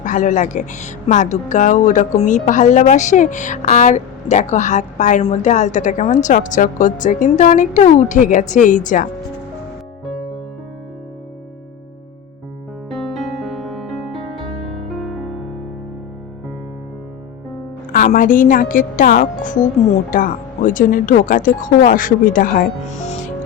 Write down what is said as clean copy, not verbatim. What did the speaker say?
ভালো লাগে। মা দুর্গাও ওরকমই ভালোবাসে। আর দেখো হাত পায়ের মধ্যে আলতাটা কেমন চকচক করছে, কিন্তু অনেকটা উঠে গেছে এই যা। আমার এই নাকেরটা খুব মোটা, ওই জন্য ঢোকাতে খুব অসুবিধা হয়।